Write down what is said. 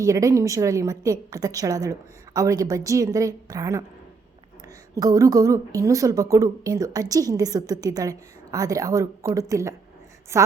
2 ನಿಮಿಷಗಳಲ್ಲಿ ಮತ್ತೆ ಪ್ರತ್ಯಕ್ಷಳಾದಳು. ಅವಳಿಗೆ ಬಜ್ಜಿ ಎಂದರೆ ಪ್ರಾಣ. ಗೌರು ಗೌರು, ಇನ್ನೂ ಸ್ವಲ್ಪ ಕೊಡು ಎಂದು ಅಜ್ಜಿ ಹಿಂದೆ ಸುತ್ತುತ್ತಿದ್ದಾಳೆ. ಆದರೆ ಅವರು ಕೊಡುತ್ತಿಲ್ಲ.